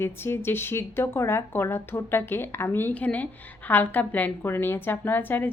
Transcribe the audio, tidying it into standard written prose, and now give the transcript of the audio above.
দিচ্ছি যে সিদ্ধ করা কলার থোরটাকে আমি এখানে হালকা ব্লেন্ড করে নিয়েছি। আপনারা চাইলে।